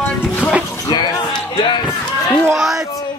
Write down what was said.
Yes, yes. What?